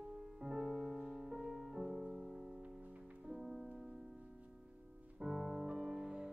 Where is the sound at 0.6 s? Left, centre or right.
Centre.